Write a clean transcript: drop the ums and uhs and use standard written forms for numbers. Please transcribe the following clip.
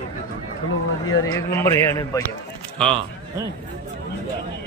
चलो यार, एक नंबर है भाई। हाँ।